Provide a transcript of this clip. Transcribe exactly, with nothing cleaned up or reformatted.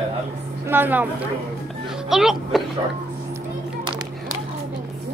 No, no.